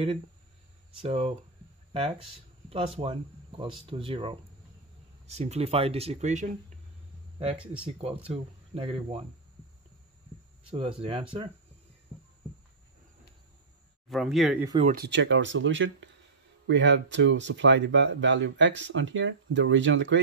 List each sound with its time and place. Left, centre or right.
1.0 s speech: right
2.7 s speech: right
7.5 s speech: centre
7.8 s speech: right
10.7 s speech: centre
14.0 s speech: centre
14.8 s speech: right